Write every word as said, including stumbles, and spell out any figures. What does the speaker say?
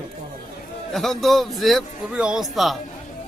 এখন তো যে কপির অবস্থা।